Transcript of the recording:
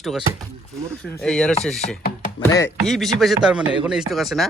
Stock আছে। এই ইয়াৰো শেষ হৈছে, মানে ই বেছি পাইছে, তাৰ মানে এখন ষ্টক আছে না।